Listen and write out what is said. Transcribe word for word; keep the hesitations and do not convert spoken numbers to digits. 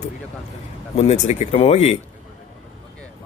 ಮುನ್ನೆಚ್ಚರಿಕೆ ಕ್ರಮವಾಗಿ.